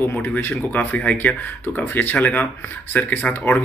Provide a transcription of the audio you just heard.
Motivation को काफ़ी high किया, तो काफ़ी अच्छा लगा सर के साथ। और।